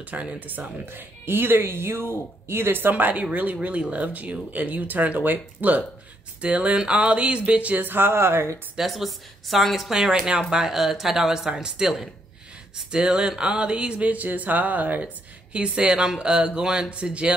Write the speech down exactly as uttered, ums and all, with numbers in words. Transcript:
Turn into something. Either you, either somebody really, really loved you and you turned away. Look, stealing all these bitches' hearts. That's what song is playing right now by uh, Ty Dolla Sign, Stealing. Stealing all these bitches' hearts. He said, I'm uh, going to jail.